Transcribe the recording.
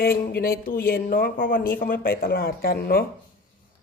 งอยู่ในตู้เย็นเนาะเพราะวันนี้เขาไม่ไปตลาดกันเนาะ